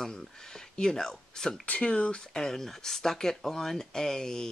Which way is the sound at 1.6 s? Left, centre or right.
Left.